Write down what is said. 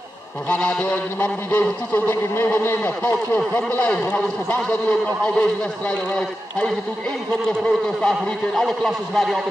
We gaan naar de man die deze titel denk ik mee wil nemen, Paultje van der Leij. We zijn altijd verbaasd dat hij ook nog al deze wedstrijden rijdt. Hij is natuurlijk een van de grote favorieten in alle klasses waar hij altijd.